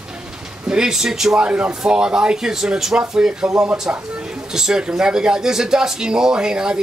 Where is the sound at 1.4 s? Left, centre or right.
Right.